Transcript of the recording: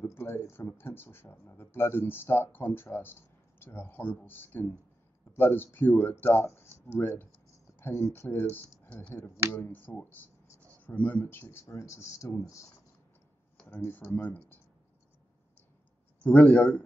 The blade from a pencil sharpener, the blood in stark contrast to her horrible skin. The blood is pure, dark red. The pain clears her head of whirling thoughts. For a moment she experiences stillness, but only for a moment. Virilio